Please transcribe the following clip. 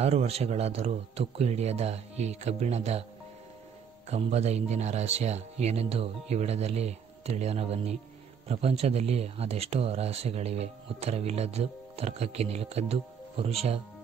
6 ವರ್ಷಗಳಾದರೂ ತುಕ್ಕು ಹಿಡಿಯದ ಈ ಕಬ್ಬಿಣದ ಕಂಬದ ಹಿಂದಿನ ರಹಸ್ಯ ಏನೆಂದು ಈ ವಿಡಿಯೋದಲ್ಲಿ ತಿಳಿಯೋಣ ಬನ್ನಿ. ಪ್ರಪಂಚದಲ್ಲಿ ಅದೆಷ್ಟೋ ರಹಸ್ಯಗಳಿವೆ. ಉತ್ತರವಿಲ್ಲದ್ದು, ತರ್ಕಕ್ಕೆ ನಿಲುಕದ್ದು, ಪುರುಷ.